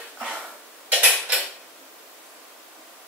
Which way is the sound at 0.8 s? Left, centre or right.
Right.